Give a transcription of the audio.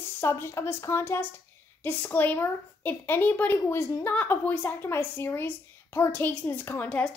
Subject of this contest. Disclaimer, if anybody who is not a voice actor in my series partakes in this contest,